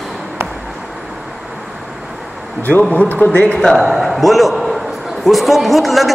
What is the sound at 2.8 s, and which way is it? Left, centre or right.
Speech, left.